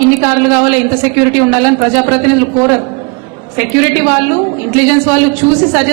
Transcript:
ఇన్ని కార్లు కావాలి, ఇంత సెక్యూరిటీ ఉండాలని ప్రజాప్రతినిధులు కోరరు. సెక్యూరిటీ వాళ్ళు, ఇంటెలిజెన్స్ వాళ్ళు చూసి సజెస్ట్.